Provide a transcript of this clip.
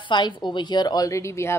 5 over here already we have.